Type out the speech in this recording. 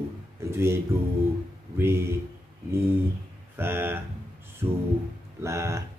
Nti yɛ do, re, mi, fa, so, la.